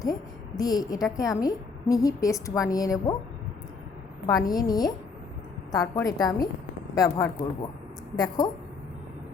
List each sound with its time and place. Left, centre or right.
0.0 s a sound: centre
1.1 s a woman's voice: centre
4.4 s a woman's voice: centre